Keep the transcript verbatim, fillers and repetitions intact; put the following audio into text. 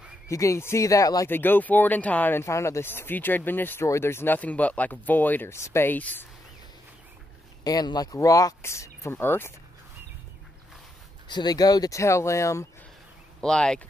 You can see that, like, they go forward in time and find out this future had been destroyed. There's nothing but, like, void or space. And, like, rocks from Earth. So they go to tell them, like,